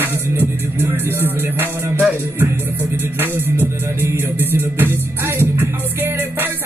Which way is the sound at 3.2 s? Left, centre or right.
Right.